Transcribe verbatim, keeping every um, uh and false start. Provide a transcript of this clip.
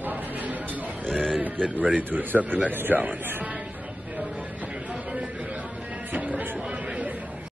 And getting ready to accept the next challenge. Keep punching.